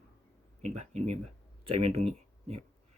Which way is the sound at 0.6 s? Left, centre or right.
Right.